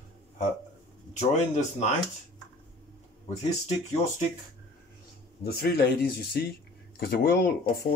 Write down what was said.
Join this knight with his stick, your stick, the three ladies, you see, because the Wheel of